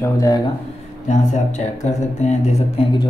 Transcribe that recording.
हो जाएगा, जहाँ से आप चेक कर सकते हैं, देख सकते हैं कि जो।